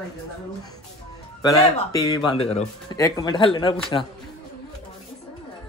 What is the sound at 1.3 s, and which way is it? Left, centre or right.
Speech, centre.